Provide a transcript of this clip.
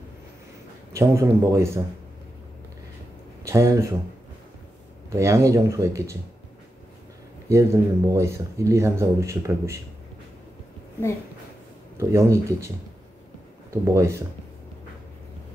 정수는 뭐가 있어? 자연수. 그러니까 양의 정수가 있겠지. 예를 들면 뭐가 있어? 1, 2, 3, 4, 5, 6, 7, 8, 9, 10. 네. 또 0이 있겠지. 또 뭐가 있어?